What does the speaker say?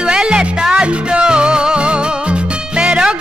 Duele tanto, pero.